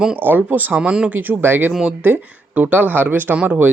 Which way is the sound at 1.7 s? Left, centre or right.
Centre.